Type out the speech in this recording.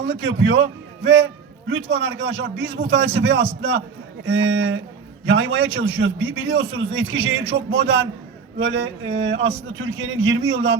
Yapıyor ve lütfen arkadaşlar, biz bu felsefeyi aslında yaymaya çalışıyoruz. Biliyorsunuz Eskişehir çok modern, böyle aslında Türkiye'nin 20 yıldan